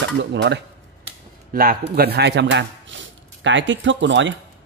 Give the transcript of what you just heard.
Trọng lượng của nó đây là cũng gần 200 g. Cái kích thước của nó nhé.